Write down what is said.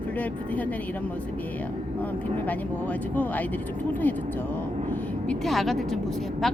블루엘프도 현재는 이런 모습이에요. 빗물 많이 먹어가지고 아이들이 좀 통통해졌죠. 밑에 아가들 좀 보세요. 막.